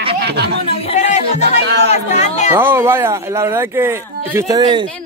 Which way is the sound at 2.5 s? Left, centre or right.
Centre.